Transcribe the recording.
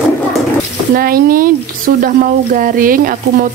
Nah, ini sudah mau garing, aku mau